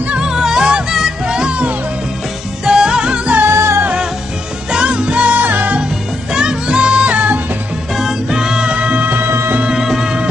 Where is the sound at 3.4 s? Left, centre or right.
Right.